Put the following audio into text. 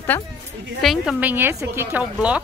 Tem também esse aqui que é o bloco.